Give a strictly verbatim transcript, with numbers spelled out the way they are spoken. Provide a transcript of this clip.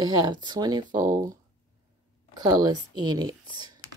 It have twenty-four colors in it.